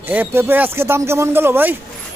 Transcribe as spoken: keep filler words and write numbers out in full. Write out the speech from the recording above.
এ পেঁপে আজকে দাম কেমন গেল ভাই?